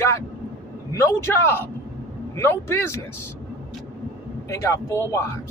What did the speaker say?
Got no job, no business, and got 4 wives.